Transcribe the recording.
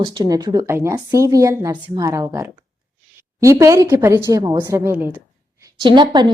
నటుడు అయిన సివిఎల్ నరసింహారావు గారు. ఈ పేరుకి పరిచయం అవసరమే లేదు. చిన్నప్పటి